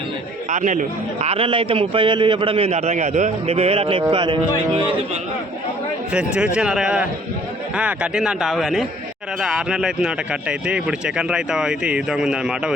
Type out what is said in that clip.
6 నెలలు. 6 నెలలు అయితే 30,000 చెప్పడం ఏంది అర్థం కాదు. 70,000 అట్లా చెప్పుకోవాలి. ఫ్రెండ్స్, చూసినారు కదా, కట్టిందంట ఆవు. కానీ కదా 6 నెలలు అవుతుందంట కట్ అయితే. ఇప్పుడు సెకండ్ రైతు అయితే ఈ విధంగా ఉందన్నమాట.